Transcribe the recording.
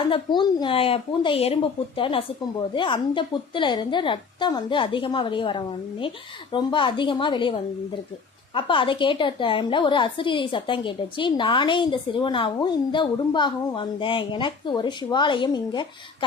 அந்த பூந்த எறும்பு புத்தை நசுக்கும் போது அந்த புத்துல இருந்து ரத்தம் வந்து அதிகமாக வெளியே வர வந்து ரொம்ப அதிகமாக வெளியே வந்திருக்கு. அப்போ அதை கேட்ட டைமில் ஒரு அசுரி சத்தம் கேட்டுச்சு. நானே இந்த சிறுவனாகவும் இந்த உடும்பாகவும் வந்தேன். எனக்கு ஒரு சிவாலயம் இங்கே.